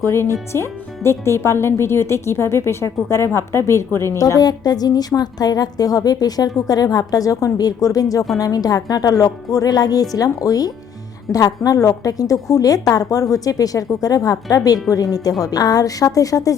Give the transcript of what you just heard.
করে নিচ্ছি। দেখতেই পারলেন ভিডিওতে কিভাবে প্রেসার কুকারের ভাপটা বের করে নিলাম। তবে একটা জিনিস মাথায় রাখতে হবে, প্রেসার কুকারের ভাপটা যখন বের করবেন, যখন আমি ঢাকনাটা লক করে লাগিয়েছিলাম ওই ঢাকনার লকটা কিন্তু খুলে তারপর হচ্ছে প্রেসার কুকারে ভাপটা বের করে নিতে হবে। আর সাথে সাথে